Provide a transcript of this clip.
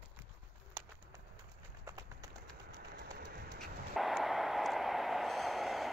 (no speech)